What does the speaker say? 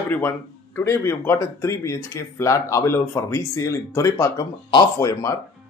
Everyone, today we have got a 3 BHK flat available for resale in Thoraipakkam off OMR.